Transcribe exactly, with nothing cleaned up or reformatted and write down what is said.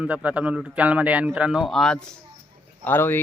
Pratap YouTube चॅनलमध्ये. आणि मित्रांनो, आज आरोही.